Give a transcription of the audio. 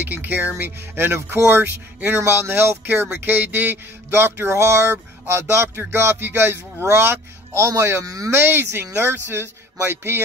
Taking care of me. And of course, Intermountain Healthcare, McKD, Dr. Harb, Dr. Goff, you guys rock. All my amazing nurses, my